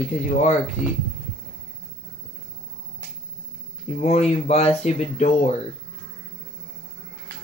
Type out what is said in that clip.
Because you are, because you won't even buy a stupid door.